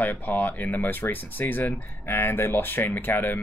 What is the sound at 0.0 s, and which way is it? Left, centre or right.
Speech, left.